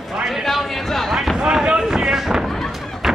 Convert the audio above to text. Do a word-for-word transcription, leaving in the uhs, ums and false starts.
Sit down, hands up. Find it. Here.